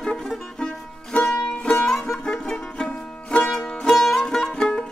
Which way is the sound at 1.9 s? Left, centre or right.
Centre.